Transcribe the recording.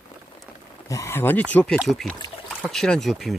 야, 완전 GOP야, GOP. 확실한 GOP입니다.